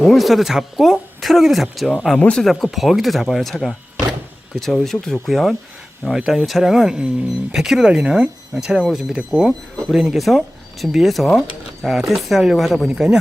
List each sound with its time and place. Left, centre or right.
0.0 s speech: centre
2.1 s speech: left
2.4 s speech: centre
12.9 s speech: centre